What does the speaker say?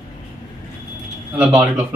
நல்லா பாடிக்குள்ள.